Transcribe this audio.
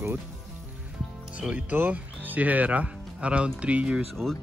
Goat. So ito, si Hera, around 3 years old.